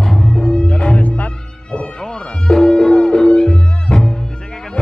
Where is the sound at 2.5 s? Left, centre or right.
Left.